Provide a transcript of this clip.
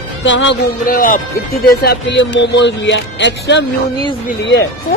कहाँ घूम रहे हो आप? इतनी देर से आपके लिए मोमोज लिया, एक्स्ट्रा म्यूनीज भी लिए।